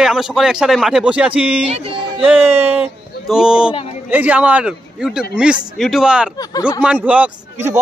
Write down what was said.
আমরা সকলে একসাথে মাঠে বসে আছি। তো এই যে আমার YouTube miss YouTuber Rukman vlogs, কিছু।